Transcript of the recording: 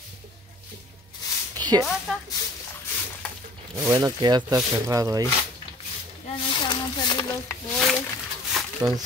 ¿Qué? Lo bueno que ya está cerrado ahí. Ya no se van a salir los pollos.